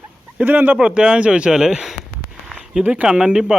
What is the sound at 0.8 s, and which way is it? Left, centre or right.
Speech, centre.